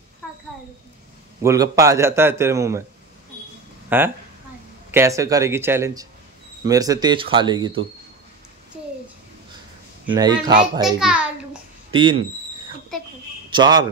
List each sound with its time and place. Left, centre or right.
1.4 s a man's voice: centre
3.9 s a man's voice: centre
10.0 s a man's voice: centre
11.0 s a child's voice: centre
11.9 s speech: centre
13.5 s a man's voice: centre